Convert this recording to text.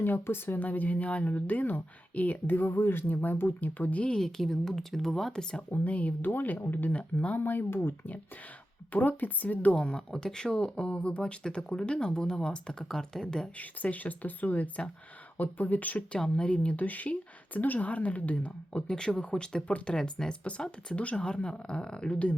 Описує навіть геніальну людину і дивовижні майбутні події, які будуть відбуватися у неї в долі, у людини на майбутнє. Про підсвідоме. От якщо ви бачите таку людину, або на вас така карта йде, все, що стосується от по відчуттям на рівні душі, це дуже гарна людина. От якщо ви хочете портрет з неї списати, це дуже гарна людина.